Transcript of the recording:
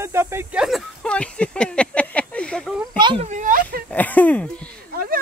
Está pescando. Está con un palo, mira.